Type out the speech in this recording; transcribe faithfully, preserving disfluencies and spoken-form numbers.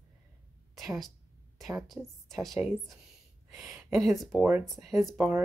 Taches, taches, and his boards, his bars.